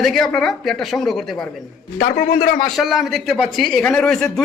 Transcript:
থেকে আপনারা পেয়ারটা সংগ্রহ করতে পারবেন। তারপর বন্ধুরা মাশাআল্লাহ আমি দেখতে পাচ্ছি এখানে রয়েছে দুই